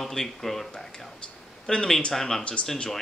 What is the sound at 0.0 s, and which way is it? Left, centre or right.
Speech, centre.